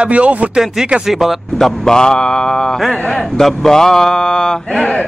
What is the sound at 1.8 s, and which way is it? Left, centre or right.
Speech, centre.